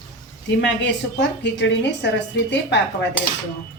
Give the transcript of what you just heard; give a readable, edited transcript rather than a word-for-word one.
ધીમા ગેસ ઉપર ખીચડીને સરસ રીતે પાકવા દેશું.